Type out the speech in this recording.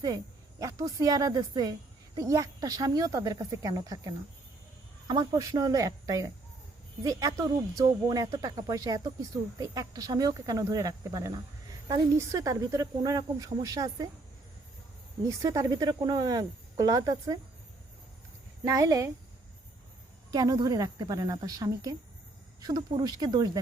এত চেহারা দিছে, তো একটা স্বামীও তাদের কাছে কেন থাকে না? আমার প্রশ্ন হলো একটাই, যে এত রূপ যৌবন, এত টাকা পয়সা, এত কিছু, তাই একটা স্বামীওকে কেন ধরে রাখতে পারে না? তাহলে নিশ্চয়ই তার ভিতরে কোনো রকম সমস্যা আছে, নিশ্চয়ই তার ভিতরে কোনো গলাত আছে, না হলে কেন ধরে রাখতে পারে না তার স্বামীকে? শুধু পুরুষকে দোষ দেন।